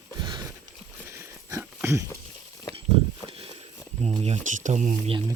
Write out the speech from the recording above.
Mus yog tsis tau mus Vias no.